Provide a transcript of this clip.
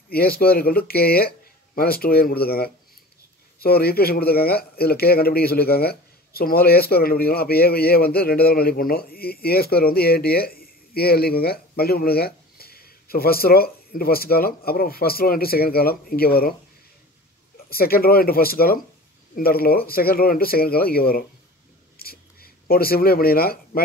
A square equal to KA minus 2ஏன்னு கொடுத்துருக்காங்க. So ஒரு equation கொடுத்துருக்காங்க. இதில் கே கண்டுபிடிக்க சொல்லியிருக்காங்க. ஸோ முதல்ல ஏ ஸ்கொயர் கண்டுபிடிக்கணும். அப்போ ஏ வந்து ரெண்டு தடவை மல்டி பண்ணணும். ஏ ஸ்கொயர் வந்து ஏ இன்ட்டு ஏ, ஏ எழுதிக்கோங்க, மல்டி பண்ணுங்க. So first row into first column, அப்புறம் first row into second column இங்கே வரும். Second row into first column இந்த இடத்துல வரும். Second row into second column இங்கே வரும். போட்டு சிம்பிளை பண்ணிங்கன்னா.